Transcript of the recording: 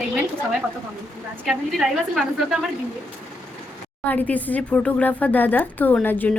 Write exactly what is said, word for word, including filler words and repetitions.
দেখবেন সবাই কত কমেন্ট। আজকে আপনি যদি লাইভ আসেন, মানুষ তো আমার বিয়ে। বাড়িতে এসেছে ফটোগ্রাফার দাদা, তো ওনার জন্য।